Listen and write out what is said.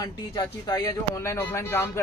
Aunty, चाची, ताई है जो ऑनलाइन ऑफलाइन काम कर।